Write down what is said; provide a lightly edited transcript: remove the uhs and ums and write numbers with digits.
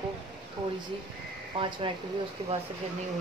थोड़ी सी 5 मिनट के लिए, उसके बाद से फिर नहीं हुई।